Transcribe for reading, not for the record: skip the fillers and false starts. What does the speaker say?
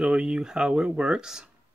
Show you how it works.